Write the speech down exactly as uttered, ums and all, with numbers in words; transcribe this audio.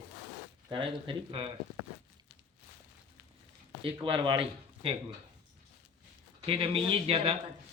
કરાય તો ખરી. હા. એક વાર વાળી. એક વાર ઠેઠ અમે અહીંયા જ જતા.